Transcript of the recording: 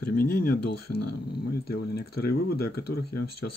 Применения Dolphin мы сделали некоторые выводы, о которых я вам сейчас